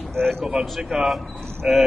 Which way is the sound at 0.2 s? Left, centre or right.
Centre.